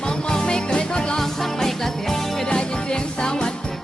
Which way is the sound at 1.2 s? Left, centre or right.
Centre.